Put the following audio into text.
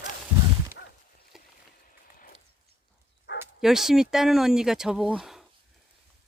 열심히 따는 언니가 저보고.